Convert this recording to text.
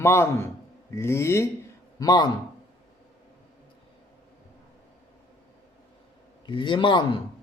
Man, liman. Liman.